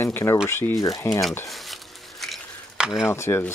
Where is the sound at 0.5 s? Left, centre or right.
Left.